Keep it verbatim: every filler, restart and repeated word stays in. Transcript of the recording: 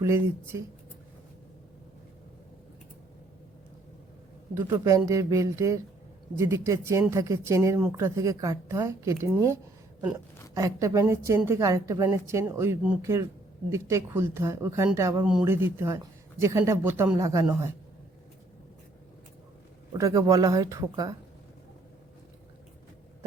খুলে দিচ্ছি। দুটো প্যান্টের বেল্টের যে দিকটা চেন থাকে, চেনের মুখটা থেকে কাটতে হয়। কেটে নিয়ে মানে একটা প্যানের চেন থেকে আরেকটা প্যানের চেন ওই মুখের দিকটায় খুলতে হয়, ওইখানটা আবার মুড়ে দিতে হয় যেখানটা বোতাম লাগানো হয়, ওটাকে বলা হয় ঠোকা।